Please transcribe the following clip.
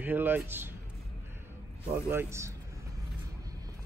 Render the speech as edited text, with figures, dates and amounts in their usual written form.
Headlights, fog lights.